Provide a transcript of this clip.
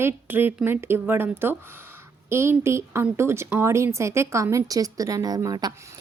Treatment ఇవ్వడంతో ఏంటి అంటూ ఆడియన్స్ అయితే కామెంట్ చేస్తున్నారు అనమాట.